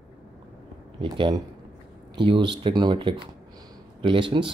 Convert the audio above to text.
We can use trigonometric relations.